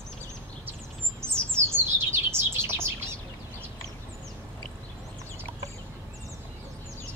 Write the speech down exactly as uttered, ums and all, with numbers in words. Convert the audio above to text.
(no speech)